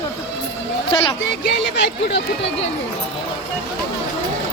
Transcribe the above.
चला. ते गेले बाई, कुठं कुठं गेले?